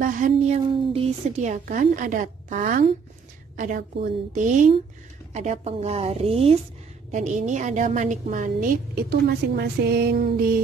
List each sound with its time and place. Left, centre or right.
0.0 s a woman's voice: right